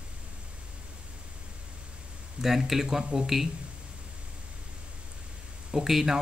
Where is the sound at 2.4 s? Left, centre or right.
Centre.